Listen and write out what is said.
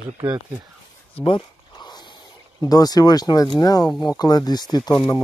Уже пятый сбор. До сегодняшнего дня около 10 тонн.